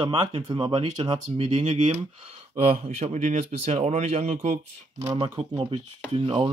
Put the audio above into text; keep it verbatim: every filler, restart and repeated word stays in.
Mag den Film aber nicht, dann hat sie mir den gegeben. Äh, ich habe mir den jetzt bisher auch noch nicht angeguckt. Mal, mal gucken, ob ich den auch